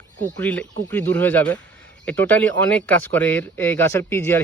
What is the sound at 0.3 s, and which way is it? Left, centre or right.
Speech, centre.